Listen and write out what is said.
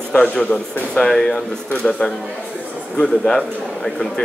Start judo, and since I understood that I'm good at that, I continued.